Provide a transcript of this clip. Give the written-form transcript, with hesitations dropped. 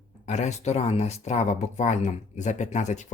Ресторанна страва буквально за 15 хвилин.